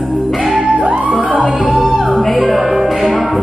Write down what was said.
So some of you may know.